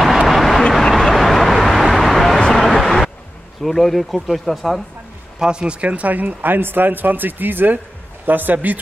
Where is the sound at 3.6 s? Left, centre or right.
Centre.